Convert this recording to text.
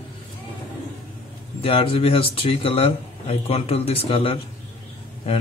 The RGB has three color. I control this color and